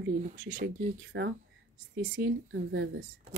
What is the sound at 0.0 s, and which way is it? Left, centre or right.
Speech, right.